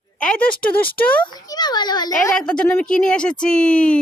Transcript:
এই দুষ্টু দুষ্টু, এই দেখ তোর জন্য আমি কি নিয়ে এসেছি।